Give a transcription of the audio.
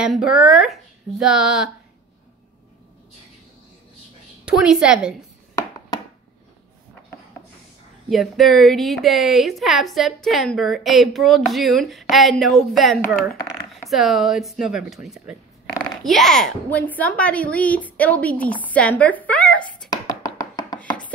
November the 27th. Yeah, 30 days have September, April, June, and November. So it's November 27th. Yeah, when somebody leaves, it'll be December 1st.